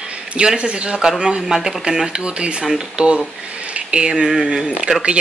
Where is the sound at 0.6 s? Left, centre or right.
Right.